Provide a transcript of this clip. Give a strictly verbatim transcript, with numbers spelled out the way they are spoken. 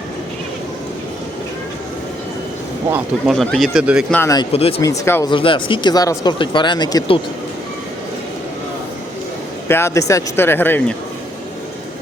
О, тут можна підійти до вікна, навіть подивитися, мені цікаво завжди, скільки зараз коштують вареники тут? п'ятдесят чотири гривні.